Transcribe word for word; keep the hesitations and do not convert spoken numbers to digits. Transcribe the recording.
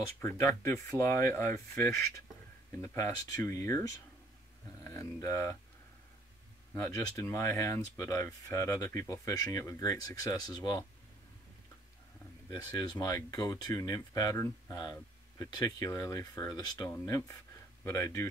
Most productive fly I've fished in the past two years, and uh, not just in my hands, but I've had other people fishing it with great success as well. This is my go-to nymph pattern, uh, particularly for the stone nymph, but I do